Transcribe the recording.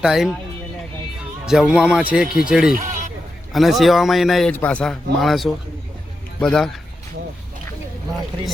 Time જમવામાં છે ખીચડી અને સેવામાં એના એ જ પાછા માણસો બધા.